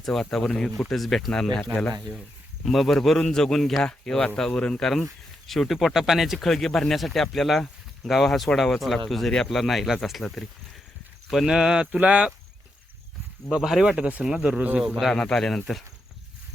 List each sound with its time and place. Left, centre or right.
0.0 s speech: centre
2.6 s speech: centre
11.3 s speech: centre
13.6 s speech: centre
13.8 s speech: centre
14.9 s speech: centre